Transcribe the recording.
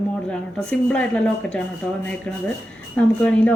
മോഡലാണ് കേട്ടോ. സിമ്പിളായിട്ടുള്ള ലോക്കറ്റാണ് കേട്ടോ വന്നേക്കണത്. നമുക്ക് വേണമെങ്കിൽ.